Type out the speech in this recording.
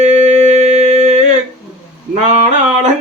நானாள.